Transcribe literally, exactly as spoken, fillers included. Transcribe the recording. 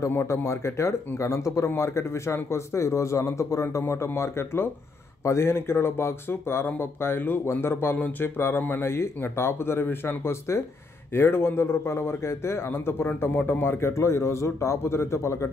Tomato market yard. ఇంకా Anantapuram market విషయానికి వస్తే ఈరోజు అనంతపురం టమోటా మార్కెట్లో పదిహేను కిలోల బాక్సు ప్రారంభ కాయలు వంద రూపాయల నుంచి ప్రారంభమైనాయి. ఇంకా టాప్ ధర విషయానికి వస్తే ఏడు వందల రూపాయల వరకు అయితే అనంతపురం టమోటా మార్కెట్లో ఈరోజు టాప్ ధర అయితే పలక.